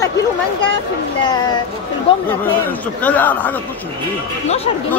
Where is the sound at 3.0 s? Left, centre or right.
Centre.